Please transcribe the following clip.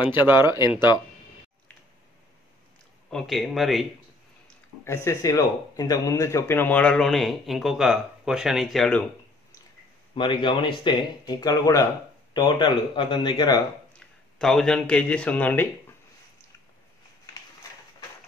పంచదార ఎంత? ఓకే, మరి ఎస్ఎస్సిలో ఇంతకుముందు చెప్పిన మోడల్లోనే ఇంకొక క్వశ్చన్ ఇచ్చాడు. మరి గమనిస్తే ఇక్కడ కూడా టోటల్ అతని దగ్గర 1000 kgs ఉందండి.